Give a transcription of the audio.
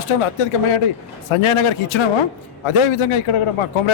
రాష్ట్రంలో అత్యధిక మెజార్టీ సంజయ్ నగర్కి ఇచ్చినాము. అదేవిధంగా ఇక్కడ కూడా మా.